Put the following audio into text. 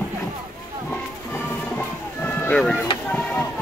There we go.